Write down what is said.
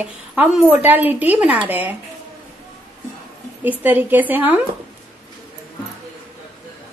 हम मोटा लिट्टी बना रहे हैं इस तरीके से हम।